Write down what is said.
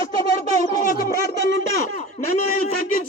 కష్టపడతా, ఉపవాస ప్రార్థనలుంటా, నన్ను నేను తగ్గించు.